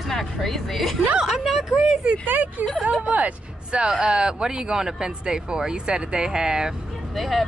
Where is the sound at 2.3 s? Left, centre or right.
Right.